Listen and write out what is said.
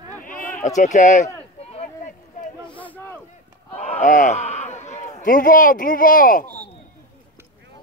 That's okay. Blue ball, blue ball.